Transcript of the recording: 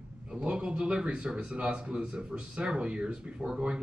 A local delivery service in Oskaloosa for several years before going